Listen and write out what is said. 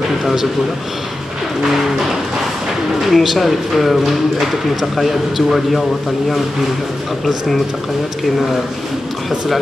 الدرجة الأولى، ومشارك في عدة ملتقيات دولية ووطنية. من بين أبرز الملتقيات كاين حصل.